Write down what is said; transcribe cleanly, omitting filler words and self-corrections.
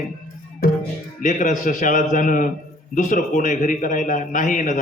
लेकराचं शाळेत जाणं, दुसरं कोण आहे घरी करायला नाही येणं.